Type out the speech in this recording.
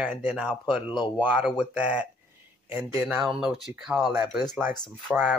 And then I'll put a little water with that. And then I don't know what you call that, but it's like some fried